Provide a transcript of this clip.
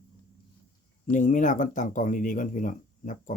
1 มีนาก่อน ตั้งกล้องดีๆ ก่อนพี่น้อง นับกล้อง